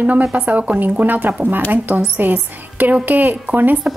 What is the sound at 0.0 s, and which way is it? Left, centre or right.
A woman's voice, right.